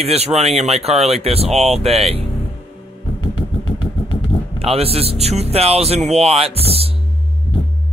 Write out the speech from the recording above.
This running in my car like this all day. Now this is 2,000 watts.